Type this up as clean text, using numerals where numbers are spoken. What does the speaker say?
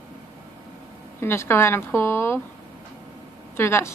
And just go ahead and pull through that